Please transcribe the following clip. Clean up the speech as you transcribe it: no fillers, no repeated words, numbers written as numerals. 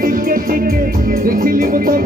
ଟିକେ ଟିକେ ଦେଖିଲି ମୁଁ।